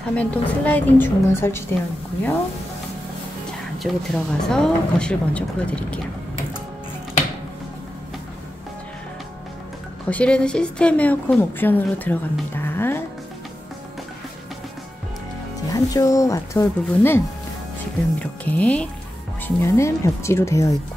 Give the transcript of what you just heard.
사면통 슬라이딩 중문 설치되어 있고요. 자, 안쪽에 들어가서 거실 먼저 보여드릴게요. 거실에는 시스템 에어컨 옵션으로 들어갑니다. 한쪽 아트 월 부분은 지금 이렇게 보시면은 벽지로 되어 있고.